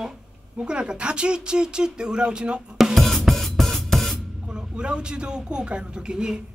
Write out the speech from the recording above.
僕なんか立ち位置って裏打ちのこの裏打ち同好会の時に。